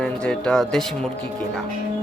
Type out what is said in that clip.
যে এটা দেশি মুরগি কিনা।